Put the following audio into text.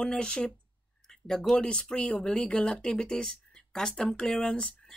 Ownership. The gold is free of illegal activities, custom clearance.